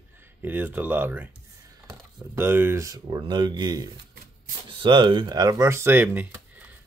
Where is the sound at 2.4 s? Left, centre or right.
Centre.